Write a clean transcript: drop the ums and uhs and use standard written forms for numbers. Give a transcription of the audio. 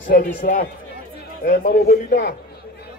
Service là, Maman Bolina.